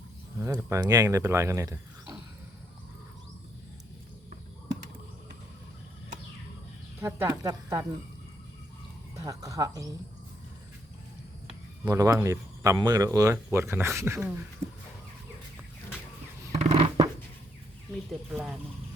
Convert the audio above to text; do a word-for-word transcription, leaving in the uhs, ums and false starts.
เออปลาแง่งได้เป็นลายขนาดนี้ ถ้าจากกับตัน ถ้ากระเหาะเอง บ่ระวังนี่ตำมือแล้วเอ้ยปวดขนาด อืม มีแต่ปลาเนี่ย